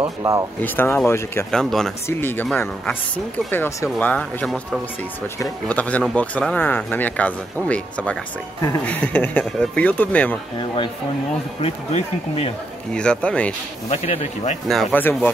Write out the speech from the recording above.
Lá, ó. A gente tá na loja aqui, ó. Grandona. Se liga, mano. Assim que eu pegar o celular, eu já mostro pra vocês, pode crer? Eu vou tá fazendo um unboxing lá na minha casa. Vamos ver essa bagaça aí. É pro YouTube mesmo. É o iPhone 11 preto 256. Exatamente. Não vai querer abrir aqui, vai? Não, vou fazer um unboxing.